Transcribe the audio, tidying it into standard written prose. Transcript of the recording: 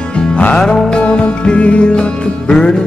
I don't wanna be like a bird.